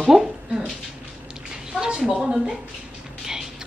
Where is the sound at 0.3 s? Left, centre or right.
Right.